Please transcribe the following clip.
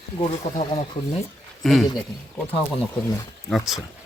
গরুর কোথাও কোনো খুঁত নেই, এই যে দেখেন, কোথাও কোনো খুঁত নেই। আচ্ছা।